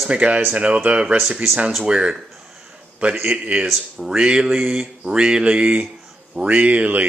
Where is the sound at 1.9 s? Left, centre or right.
Right.